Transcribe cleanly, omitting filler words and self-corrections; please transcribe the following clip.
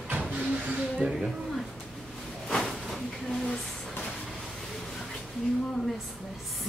You can do whatever you want. Because you won't miss this.